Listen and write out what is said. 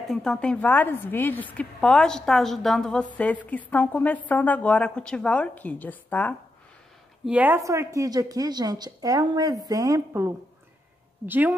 Então tem vários vídeos que pode estar ajudando vocês que estão começando agora a cultivar orquídeas, tá? E essa orquídea aqui, gente, é um exemplo de um